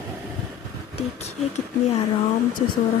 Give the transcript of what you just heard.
देखिए कितनी आराम से सो रहा।